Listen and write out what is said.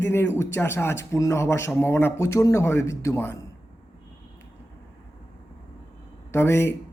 দিনের উচ্চাশা আজ পূর্ণ হবার সম্ভাবনা প্রচণ্ডভাবে বিদ্যমান। তবে